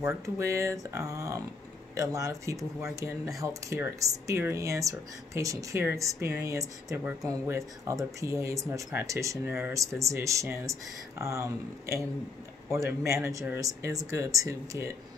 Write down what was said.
Worked with. A lot of people who are getting the healthcare experience or patient care experience, they're working with other PAs, nurse practitioners, physicians, and or their managers. It's good to get